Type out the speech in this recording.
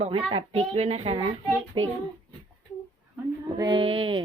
บอกให้ตัดพริกด้วยนะคะพริก โอเค